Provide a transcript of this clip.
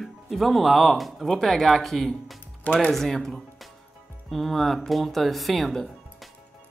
E vamos lá, ó. Eu vou pegar aqui, por exemplo, uma ponta fenda.